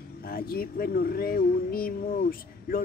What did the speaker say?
Allí pues nos reunimos los